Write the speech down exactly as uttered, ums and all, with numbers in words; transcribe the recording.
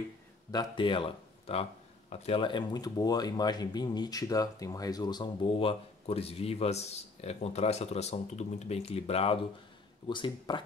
Da tela, tá? A tela é muito boa, imagem bem nítida, tem uma resolução boa, cores vivas, é, contraste, saturação, tudo muito bem equilibrado. Eu gostei pra